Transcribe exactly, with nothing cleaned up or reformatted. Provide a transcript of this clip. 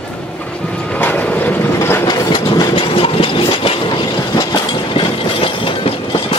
(no speech)